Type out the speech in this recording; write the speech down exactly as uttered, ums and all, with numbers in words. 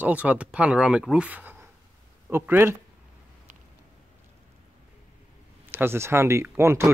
Also had the panoramic roof upgrade. It has this handy one-touch.